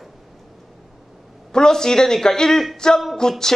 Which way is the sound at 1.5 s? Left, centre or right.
Centre.